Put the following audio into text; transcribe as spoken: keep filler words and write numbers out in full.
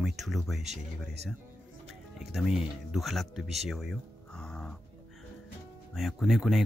ठुलो भइसकेको रहेछ। एकदमै दुःखलाग्दो विषय हो यो। यहाँ कुनै कुनै।